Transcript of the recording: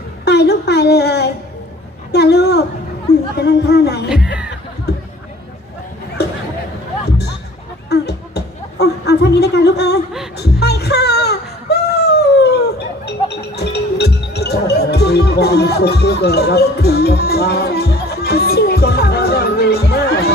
ไปลูกไปเลย อย่าลูกจะนั่งท่าไหน อ่ะ โอ้เอาท่านี้แล้วกันลูกเอ้ยไปค่ะ วู้ มีความสุขเหลือเกินครับ จนเธอได้ลืมแม่